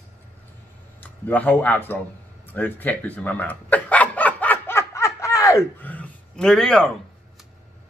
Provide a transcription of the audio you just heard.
The whole outro is catfish in my mouth. It is.